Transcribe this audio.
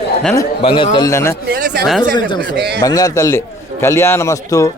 నాన్న బంగారు తల్లి, నాన్న బంగారు తల్లి కళ్యాణమస్తు.